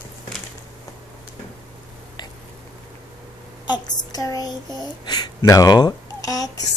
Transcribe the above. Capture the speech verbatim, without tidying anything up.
Excavated. No. X.